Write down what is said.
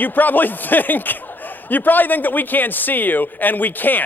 You probably think that we can't see you, and we can't.